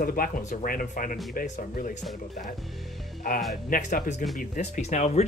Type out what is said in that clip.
Other black one was a random find on eBay, so I'm really excited about that. Next up is going to be this piece. Now,